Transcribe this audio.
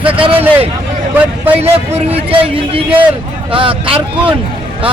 करेल, पण पहिले पूर्वीचे इंजिनियर, कारकून.